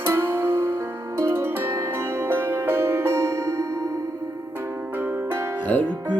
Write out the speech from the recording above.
Her.